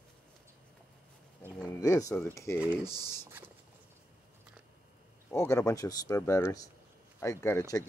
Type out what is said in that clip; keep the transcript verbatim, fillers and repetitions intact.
And then this other case. Oh, got a bunch of spare batteries. I gotta check.